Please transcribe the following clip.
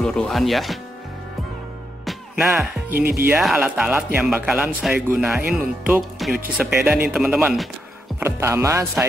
Keseluruhan ya. Nah, ini dia alat-alat yang bakalan saya gunain untuk nyuci sepeda nih teman-teman. Pertama, saya